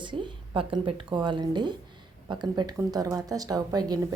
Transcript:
పక్కన పెట్టుకోవాలండి. పక్కన పెట్టుకున్న తర్వాత స్టవ్ పై గిన్నె.